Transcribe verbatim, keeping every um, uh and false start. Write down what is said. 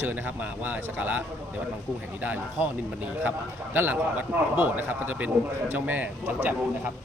ชิญนะครับมาไหว้สักการะในวัดบางกุ้งแห่งนี้ได้หลวงพ่อนินมณีครับด้านหลังของวัดโบสถ์นะครับก็จะเป็นเจ้าแม่จันแจ่มนะครับ